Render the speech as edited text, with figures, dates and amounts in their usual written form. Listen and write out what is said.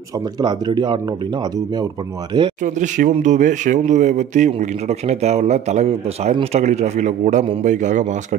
So அந்த இடத்துல அதிரடியாக ஆடணும் அப்படின்னா அதுவுமே அவர் பண்ணுவார். நெக்ஸ்ட் வந்துட்டு சிவம் துபே. சிவம் துபே பற்றி உங்களுக்கு இன்ட்ரடக்ஷனே தேவையில்ல. தலைவர் இப்போ சையத் முஷ்டாக் அலி ட்ராஃபியில் கூட மும்பைக்காக மாஸ்க்.